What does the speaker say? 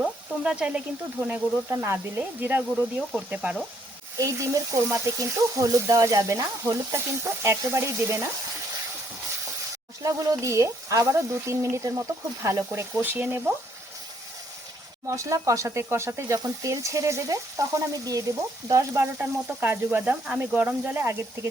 তোমরা চাইলে কিন্তু ধনে গুঁড়োটা না দিলে জিরা গুঁড়ো দিয়েও করতে পারো। এই ডিমের কোরমাতে কিন্তু হলুদ দেওয়া যাবে না, হলুদটা কিন্তু একেবারেই দেবে না। মশলাগুলো দিয়ে আবারও 2-3 মিনিটের মতো খুব ভালো করে কষিয়ে নেব। মশলা কষাতে কষাতে যখন তেল ছেড়ে দেবে তখন আমি দিয়ে দেব 10-12টার মতো কাজু বাদাম। আমি গরম জলে আগের থেকে